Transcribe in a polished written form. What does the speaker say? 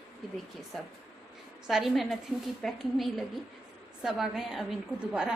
ये देखिए सब सारी मेहनत इनकी पैकिंग में ही लगी, सब आ गए। अब इनको दोबारा।